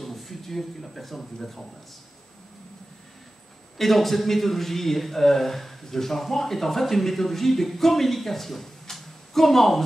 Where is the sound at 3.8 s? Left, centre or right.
Centre.